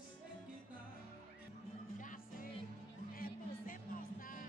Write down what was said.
Já sei, é você postar.